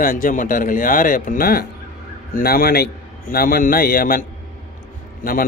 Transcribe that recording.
அஞ்ச மாட்டார்கள். யார் அப்படின்னா நமனை. நமன்னா யமன். நமன்.